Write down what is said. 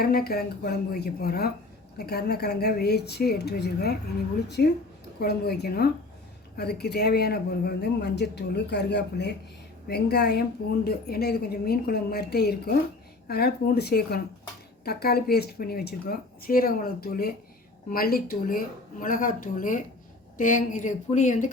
கருணக்கிழங்கு குழம்பு வைக்க போகிறோம். இந்த கருணக்கிழங்கை வேவிச்சு எடுத்து வச்சுருக்கோம். இனி உளிச்சு குழம்பு வைக்கணும். அதுக்கு தேவையான பொருட்கள் வந்து மஞ்சத்தூள், கருவேப்பிலை, வெங்காயம், பூண்டு. ஏன்னா இது கொஞ்சம் மீன் குழம்பு மாதிரி தான் இருக்கும், அதனால் பூண்டு சேர்க்கணும். தக்காளி பேஸ்ட் பண்ணி வச்சுருக்கோம். சீரக மிளகுத்தூள், மல்லித்தூள், மிளகாத்தூள், இது புளி வந்து.